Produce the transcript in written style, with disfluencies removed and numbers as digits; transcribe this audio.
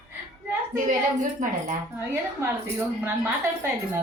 ನೀವೆಲ್ಲ ಮ್ಯೂಟ್ ಮಾಡಲ್ಲ? ಏನಕ್ಕೆ ಮಾಡ್ತೀವಿ? ಇವಾಗ ನಾನು ಮಾತಾಡ್ತಾ ಇದ್ದೀನಲ್ಲ.